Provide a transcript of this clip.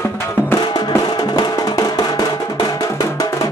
(no speech)